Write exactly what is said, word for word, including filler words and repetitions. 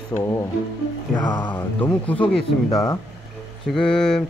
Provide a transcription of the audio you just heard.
있어. 야, 너무 구석에 있습니다. 지금.